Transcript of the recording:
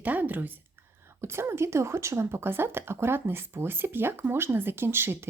Вітаю, друзі! У цьому відео хочу вам показати акуратний спосіб, як можна закінчити